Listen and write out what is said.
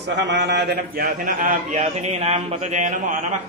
సహమానాదన వ్యాధిన ఆవ్యాధినీనాం పతజే నమో నమః.